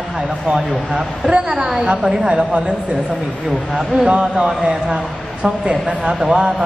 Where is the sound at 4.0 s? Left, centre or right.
Right.